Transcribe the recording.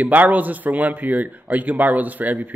You can buy roses for one period, or you can buy roses for every period.